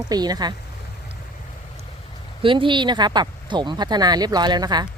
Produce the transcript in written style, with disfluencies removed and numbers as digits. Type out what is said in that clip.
ปีนะคะ พื้นที่นะคะ ปรับถมพัฒนาเรียบร้อยแล้วนะคะ